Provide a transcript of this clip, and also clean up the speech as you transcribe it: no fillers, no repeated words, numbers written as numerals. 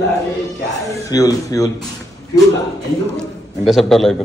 Fuel ఎందుకు? ఇంటర్సెప్టర్లో అయిపోయింది.